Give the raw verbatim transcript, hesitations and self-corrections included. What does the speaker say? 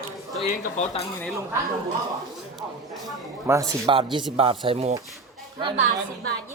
ตัวเองกระเป๋าตังค์อยู่ไหนลงขันลงบุญ มาสิบบาทยี่สิบบาทใส่หมวก ห้าบาทสิบบาท。